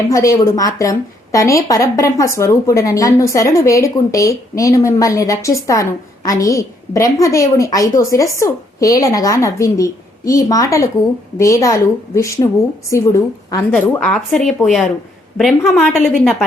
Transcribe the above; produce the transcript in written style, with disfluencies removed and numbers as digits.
బ్రహ్మదేవుడు మాత్రం తనే పరబ్రహ్మ స్వరూపుడనని, నన్ను శరణు వేడుకుంటే నేను మిమ్మల్ని రక్షిస్తాను అని బ్రహ్మదేవుని ఐదో శిరస్సు హేళనగా నవ్వింది. ఈ మాటలకు వేదాలు, విష్ణువు, శివుడు అందరూ ఆశ్చర్యపోయారు. బ్రహ్మ మాటలు విన్న